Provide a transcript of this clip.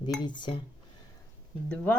Дивіться. Два.